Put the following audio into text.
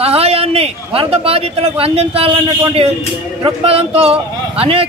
సహాయాన్ని వరద బాధితులకు అందించాలన్నటువంటి దృక్పథంతో అనేక.